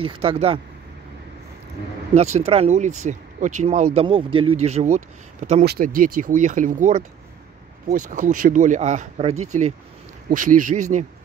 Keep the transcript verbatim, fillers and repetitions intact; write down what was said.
Их тогда на центральной улице очень мало домов, где люди живут, потому что дети их уехали в город в поисках лучшей доли, а родители ушли из жизни.